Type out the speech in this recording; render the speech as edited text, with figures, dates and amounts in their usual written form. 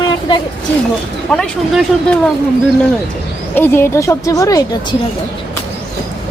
একটা ছিঁড়বো। অনেক সুন্দর সুন্দর আলহামদুলিল্লাহ হয়েছে। এই যে এটা সবচেয়ে বড়, এটা ছিঁড়া যায়।